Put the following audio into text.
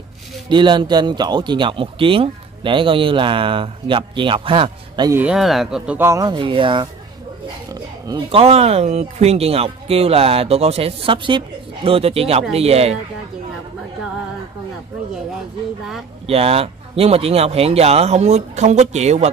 Đi lên trên chỗ chị Ngọc một chuyến để coi như là gặp chị Ngọc ha. Tại vì á, là tụi con á thì có khuyên chị Ngọc kêu là tụi con sẽ sắp xếp đưa cho chị Ngọc đi về. Cho chị Ngọc, cho con Ngọc nó về đây với bác. Dạ. Nhưng mà chị Ngọc hiện giờ không có chịu và.